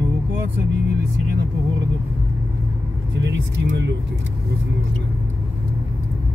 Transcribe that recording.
Эвакуацию объявили, сирена по городу. Артиллерийские налеты возможны.